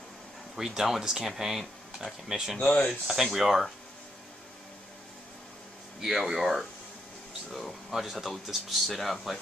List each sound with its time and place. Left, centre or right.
0.6 s speech: centre
2.6 s speech: left
3.1 s speech: centre
6.0 s speech: centre